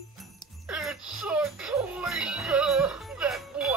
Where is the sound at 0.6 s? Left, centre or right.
Centre.